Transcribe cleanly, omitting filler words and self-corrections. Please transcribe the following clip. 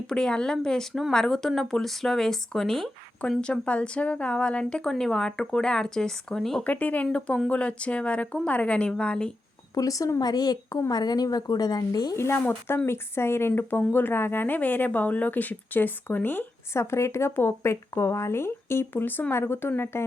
ఇప్పుడు ఈ అల్లం పేస్ట్ను మరుగుతున్న పులుసులో వేసుకొని కొంచెం పల్చగా కావాలంటే కొన్ని వాటర్ కూడా యాడ్ చేసుకొని 1-2 పొంగులు వచ్చే వరకు మరగనివ్వాలి. పులుసును మరీ ఎక్కువ మరగనివ్వకూడదండి. ఇలా మొత్తం మిక్స్ అయ్యి 2 పొంగులు రాగానే వేరే బౌల్లోకి షిఫ్ట్ చేసుకొని సపరేట్గా పోపు పెట్టుకోవాలి. ఈ పులుసు మరుగుతున్న టైం.